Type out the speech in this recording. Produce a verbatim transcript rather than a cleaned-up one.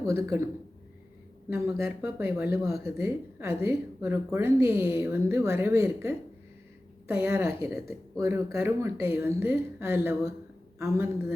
ஒதுக்கணும். நம்ம கர்ப்பப்பை வலுவாகுது, அது ஒரு குழந்தையை வந்து வரவேற்க தயாராகிறது. ஒரு கருமுட்டை வந்து அதில் அமர்ந்தது.